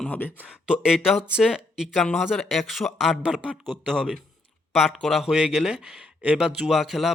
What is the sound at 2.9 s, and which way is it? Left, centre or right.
Speech, centre.